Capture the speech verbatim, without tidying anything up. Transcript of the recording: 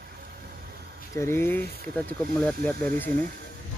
Jadi kita cukup melihat-lihat dari sini.